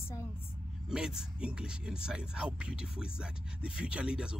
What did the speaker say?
Science. Maths, English and science. How beautiful is that? The future leaders of